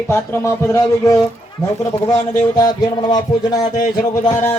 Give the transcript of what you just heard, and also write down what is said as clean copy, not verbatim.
પાત્રમાં પધરાવી ગયો. નવગ્રહ ભગવાન દેવતા ભ્યો નમઃ. પૂજના તે સર્વધારા.